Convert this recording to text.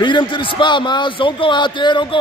Beat him to the spot, Miles. Don't go out there. Don't go.